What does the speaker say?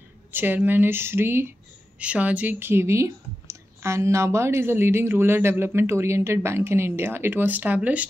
Chairman is Shri Shaji Kivi. And NABARD is a leading rural development oriented bank in India. It was established